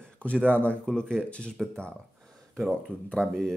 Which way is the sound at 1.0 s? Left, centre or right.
Centre.